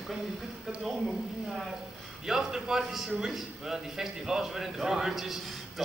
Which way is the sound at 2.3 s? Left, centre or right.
Centre.